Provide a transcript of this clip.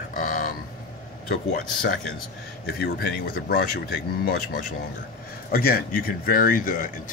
Took what, seconds. If you were painting with a brush, it would take much, much longer. Again, you can vary the